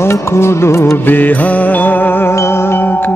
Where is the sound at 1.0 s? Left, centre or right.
Left.